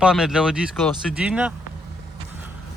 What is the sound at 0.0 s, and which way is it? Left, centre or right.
Speech, centre.